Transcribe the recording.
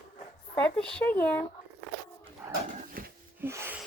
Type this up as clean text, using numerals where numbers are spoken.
Все те, що є.